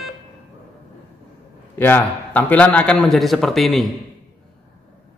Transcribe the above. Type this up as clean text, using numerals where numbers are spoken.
Ya, tampilan akan menjadi seperti ini.